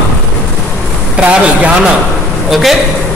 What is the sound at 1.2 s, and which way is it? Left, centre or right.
Speech, centre.